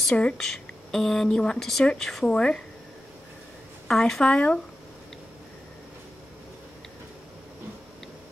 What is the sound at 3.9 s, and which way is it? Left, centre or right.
Speech, centre.